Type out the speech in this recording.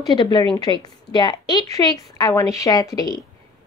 To the blurring tricks. There are 8 tricks I want to share today.